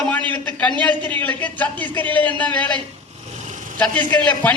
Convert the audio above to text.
மாநிலத்து கன்னியாஸ்திரிகளுக்கு சத்தீஸ்கரியில என்ன வேலை? சத்தீஸ்கரியில பணி.